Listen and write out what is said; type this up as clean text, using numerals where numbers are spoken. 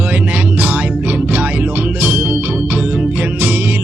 ยแหนงนายเปลี่ยนใจหลงลืมดูดดื่มเพียงนี้